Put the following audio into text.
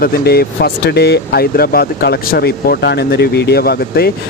ചിത്രത്തിന്റെ first day Hyderabad collection റിപ്പോർട്ടാണ് എന്നൊരു വീഡിയോ ഭാഗത്ത്.